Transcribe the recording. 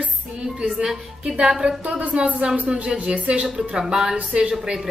Simples, né? Que dá para todas nós usarmos no dia a dia, seja para o trabalho, seja para ir para